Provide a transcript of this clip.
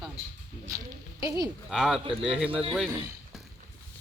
હા, તે બેહીન જ હોય ને.